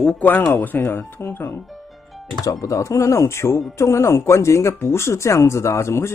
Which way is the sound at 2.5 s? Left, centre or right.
Left.